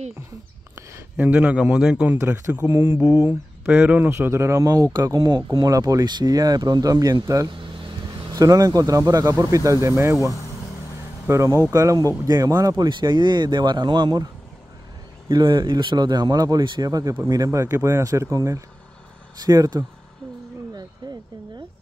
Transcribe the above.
Gente, nos acabamos de encontrar esto es como un búho, pero nosotros ahora vamos a buscar como la policía de pronto ambiental. Solo lo encontramos por acá por Pital de Megua. Pero vamos a buscar, lleguemos a la policía ahí de Baranoa, amor. Y se los dejamos a la policía para que pues, miren para ver qué pueden hacer con él. ¿Cierto? No sé, ¿tendrás?